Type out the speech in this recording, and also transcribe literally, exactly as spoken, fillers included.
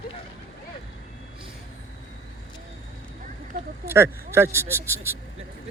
ఛ, ఛ, ఛ, ఛ, ఛ.